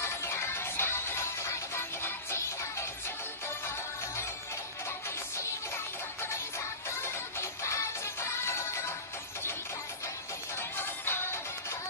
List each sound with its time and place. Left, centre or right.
0.0 s music: left
6.9 s music: left
10.8 s music: left